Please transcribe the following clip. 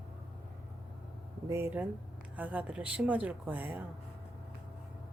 내일은 아가들을 심어줄 거예요.